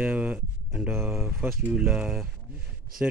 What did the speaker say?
And first we will set.